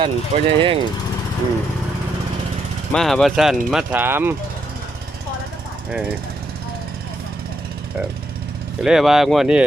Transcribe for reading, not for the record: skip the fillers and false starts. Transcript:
นพ่อใหญ่เฮง มาว่าซั่นมาถาม เออ ครับ ก็เลยว่างวดนี้